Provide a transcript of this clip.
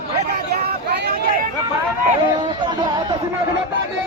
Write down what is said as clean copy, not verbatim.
तशी मागण्या.